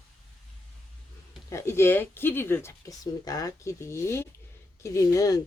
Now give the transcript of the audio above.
자, 이제 길이를 잡겠습니다. 길이는